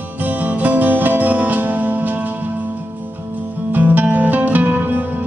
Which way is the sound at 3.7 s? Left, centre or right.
Right.